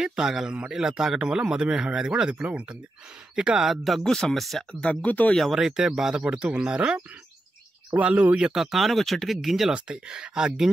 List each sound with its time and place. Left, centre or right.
0.0 s a man's voice: centre
3.6 s speech: centre
4.0 s speech: centre
4.8 s speech: left
5.5 s a man's voice: centre
8.0 s speech: right
8.4 s a man's voice: centre
8.7 s speech: centre
9.8 s a man's voice: right